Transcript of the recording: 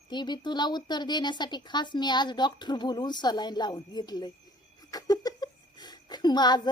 ती बी तुला उत्तर देण्यासाठी खास मी आज डॉक्टर बोलवून सलाईन लावून घेतलंय माझं.